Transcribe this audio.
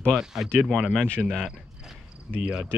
But I did want to mention that the